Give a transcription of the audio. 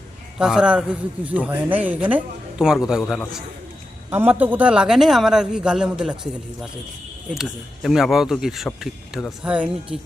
তাছাড়া আর কিছু কিছু হয় নাই এখানে। তোমার কোথায় কোথায় লাগছে? আমার তো কোথাও লাগে নাই, আমার আর কি গালের মধ্যে লাগছে খালি বাস, এইটুকু। এমনি আপাতত কি সব ঠিকঠাক আছে? হ্যাঁ, এমনি ঠিক।